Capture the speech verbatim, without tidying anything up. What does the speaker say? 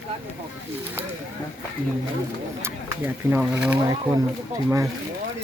อืม ญาติพี่น้องกันหลายคนที่มา